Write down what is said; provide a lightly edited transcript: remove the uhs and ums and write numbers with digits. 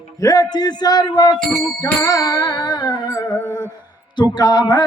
हेची सर्व सुख तुका.